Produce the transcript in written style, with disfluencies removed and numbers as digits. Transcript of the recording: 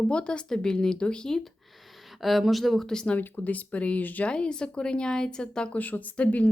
Робота, стабільний дохід. Можливо, хтось навіть кудись переїжджає і закореняється. Також от стабільний.